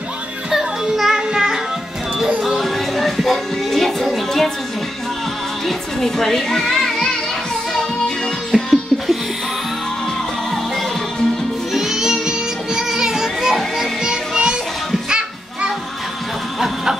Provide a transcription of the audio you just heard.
Dance with me, dance with me. Dance with me, buddy.